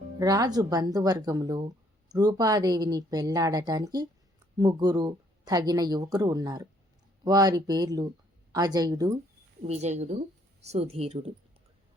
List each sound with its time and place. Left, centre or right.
0.2 s speech: centre
9.6 s speech: right